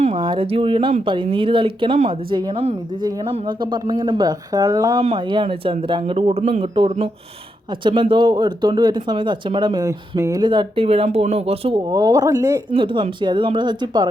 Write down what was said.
ആരതി ഒഴിയണം, പനിനീര് തളിക്കണം, അത് ചെയ്യണം ഇത് ചെയ്യണം എന്നൊക്കെ പറഞ്ഞിങ്ങനെ ബഹളമയാണ് ചന്ദ്ര. അങ്ങോട്ട് ഓടണു ഇങ്ങോട്ട് ഓടണു. അച്ഛമ്മ എന്തോ എടുത്തുകൊണ്ട് വരുന്ന സമയത്ത് അച്ഛമ്മയുടെ മേല് തട്ടി വീഴാൻ പോണു, കുറച്ച് ഓവറല്ലേ എന്നൊരു സംശയം. അത് നമ്മുടെ സച്ചി.